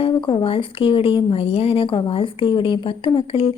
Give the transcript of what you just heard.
കൊവാൽസ്കയുടെയും Mariana കൊവാൽസ്കയുടെയും 10 മക്കളിൽ.